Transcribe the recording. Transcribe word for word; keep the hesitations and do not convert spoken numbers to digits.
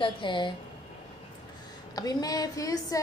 है। अभी मैं फिर से।